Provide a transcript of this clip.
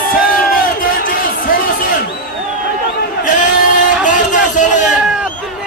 Сол Мардонжон солосун. Мардон солун.